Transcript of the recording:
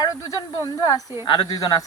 আরো দুজন বন্ধু আছে। আরো দুইজন আছে।